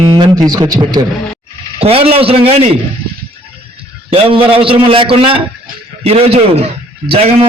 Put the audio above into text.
తీసుకొచ్చి పెట్టారు. కోడల అవసరం కానీ ఎవరు అవసరము లేకున్నా ఈరోజు జగన్మోహన్.